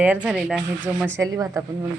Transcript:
तयार झालेला आहे, जो मसाले भात आपण म्हणतो.